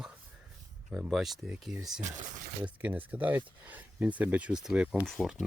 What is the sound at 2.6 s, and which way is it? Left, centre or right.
Speech, right.